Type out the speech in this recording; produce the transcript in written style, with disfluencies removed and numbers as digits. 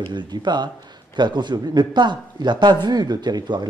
Je ne le dis pas, hein, qui a construit, mais pas, il n'a pas vu le territoire.